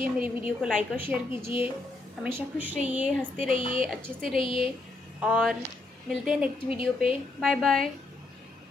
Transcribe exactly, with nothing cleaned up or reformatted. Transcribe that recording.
मेरी वीडियो को लाइक और शेयर कीजिए। हमेशा खुश रहिए, हंसते रहिए, अच्छे से रहिए और मिलते हैं नेक्स्ट वीडियो पे। Bye bye.